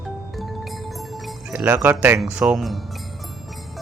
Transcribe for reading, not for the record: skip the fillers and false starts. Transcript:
เสร็จแล้วก็แต่งทรง